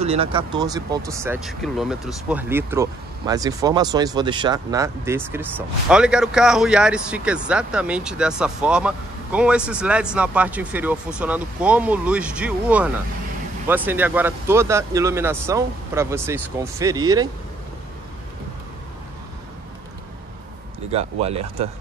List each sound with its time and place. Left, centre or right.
0.0 s speech: centre
20.9 s speech: centre